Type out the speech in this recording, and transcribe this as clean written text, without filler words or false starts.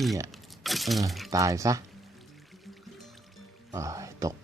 อ่ะ เออ ตายซะ ตก